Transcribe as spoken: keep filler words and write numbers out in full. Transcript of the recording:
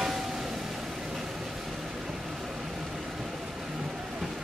(no speech)